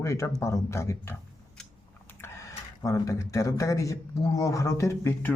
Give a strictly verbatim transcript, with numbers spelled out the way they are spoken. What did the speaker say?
এটা বারোর দাগেরটা, বারোর দাগের। তেরোর দাগে দিয়েছে পূর্ব ভারতের পেট্রো।